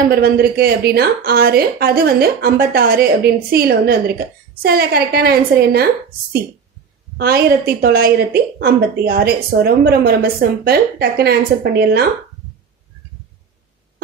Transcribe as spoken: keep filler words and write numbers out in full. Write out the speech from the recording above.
Number வந்திருக்கு அப்படின்னா ஆறு, அது வந்து ஐம்பத்தாறு அப்படின்னு சியில் வந்து வந்திருக்கு. ஸோ அதில் கரெக்டான ஆன்சர் என்ன? சி, ஆயிரத்தி தொள்ளாயிரத்தி ஐம்பத்தி ஆறு. ஸோ ரொம்ப ரொம்ப ரொம்ப சிம்பிள், டக்குன்னு ஆன்சர் பண்ணிடலாம்.